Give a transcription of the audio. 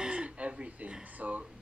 Everything. So.